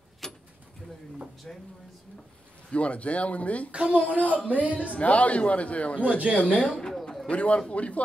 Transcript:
Can I jam with you? You want to jam with me? Come on up, man. Let's go. Now You want to jam with me? You want to jam now? What do you want? What do you play?